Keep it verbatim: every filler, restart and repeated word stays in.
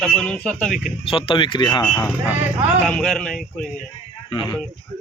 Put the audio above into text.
बनवून स्वतः विक्री. स्वतः विक्री, हां हां हां. कामगार नाही, कोणी नाही. हम्म. आपण.